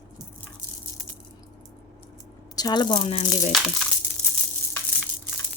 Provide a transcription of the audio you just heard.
చాలా బాగున్నాయండి ఇవైతే.